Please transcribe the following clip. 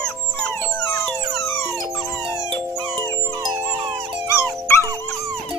(no speech)